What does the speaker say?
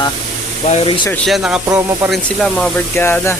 Bioresearch yan, naka-promo pa rin sila mga barkada.